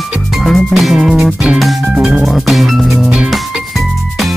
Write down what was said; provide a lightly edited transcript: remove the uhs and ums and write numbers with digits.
Happy birthday to Abhimanyu.